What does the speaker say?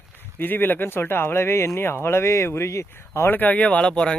விதி விலக்குன்னு சொல்லிட்டு அவளவே எண்ணி அவளவே உருகி அவளுக்காகவே வாழ போகிறாங்க.